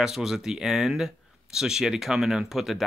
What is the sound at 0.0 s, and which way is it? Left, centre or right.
Speech, centre.